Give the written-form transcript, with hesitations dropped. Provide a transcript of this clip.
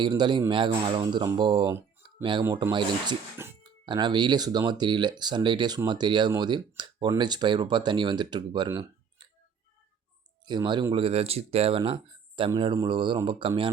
இருந்தாலும் மேகம் வந்து ரொம்ப மேகமூட்டமாக இருந்துச்சு. அதனால் வெயிலே சுத்தமாக தெரியல. சன்லைட்டே சும்மா தெரியாத போது 1 இன்ச் பைப்பாக தண்ணி வந்துட்டுருக்கு பாருங்கள். இது மாதிரி உங்களுக்கு ஏதாச்சும் தேவைன்னா தமிழ்நாடு முழுவதும் ரொம்ப கம்மியான.